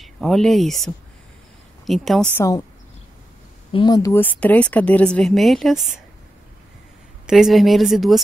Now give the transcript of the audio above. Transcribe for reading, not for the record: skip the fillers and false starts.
Olha isso. Então são uma, duas, três cadeiras vermelhas, três vermelhas e duas.